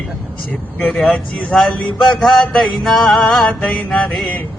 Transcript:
शेतकऱ्याची झाली बघा दैना दैना रे.